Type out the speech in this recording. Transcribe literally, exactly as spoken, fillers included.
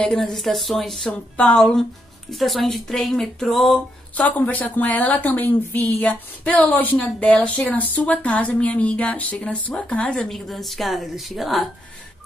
Nas estações de São Paulo, estações de trem, metrô, só conversar com ela, ela também envia pela lojinha dela, chega na sua casa, minha amiga, chega na sua casa, amiga dona de casa, chega lá.